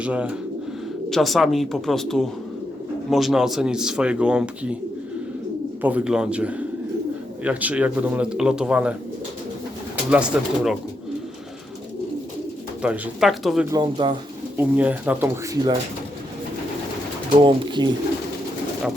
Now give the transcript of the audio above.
Że czasami po prostu można ocenić swoje gołąbki po wyglądzie, jak będą lotowane w następnym roku. Także tak to wygląda u mnie na tą chwilę. Gołąbki. A